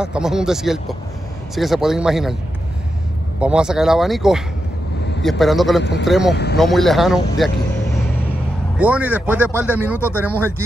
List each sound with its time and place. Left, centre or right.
0.0 s speech: centre
3.3 s speech: centre
5.8 s speech: left
6.0 s speech: centre
6.3 s speech: left
6.6 s speech: centre
8.7 s speech: centre